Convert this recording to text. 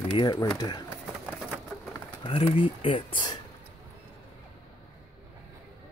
Be it right there. That'll be it.